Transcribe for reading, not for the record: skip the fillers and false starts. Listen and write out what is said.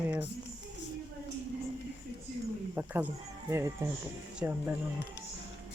Bakalım nereden bulacağım ben onu.